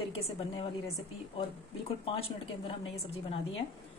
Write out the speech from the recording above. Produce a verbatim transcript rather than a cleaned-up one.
तरीके से बनने वाली रेसिपी और बिल्कुल पाँच मिनट के अंदर हमने ये सब्जी बना दी है।